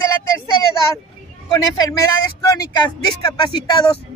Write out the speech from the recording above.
De la tercera edad, con enfermedades crónicas, discapacitados.